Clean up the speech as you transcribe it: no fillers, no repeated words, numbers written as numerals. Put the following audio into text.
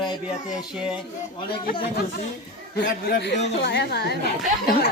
বিয়াতে এসে অনেক এনজয় করছি, পেট ভরে ভিডিও করছি।